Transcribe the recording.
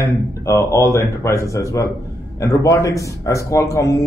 And all the enterprises as well. And robotics, as Qualcomm